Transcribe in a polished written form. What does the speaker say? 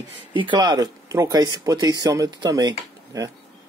E claro, trocar esse potenciômetro também, né?